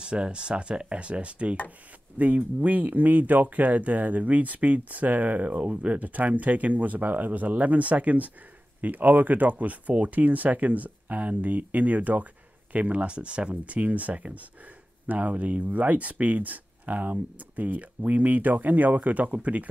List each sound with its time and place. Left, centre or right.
0.0 s speech: right
2.1 s speech: right